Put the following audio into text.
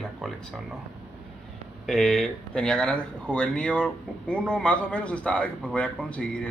La colección, ¿no? Tenía ganas de jugar el Nioh 1, más o menos estaba, dije, pues voy a conseguir.